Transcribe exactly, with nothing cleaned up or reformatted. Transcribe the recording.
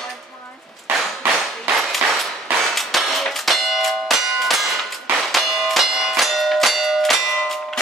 One time.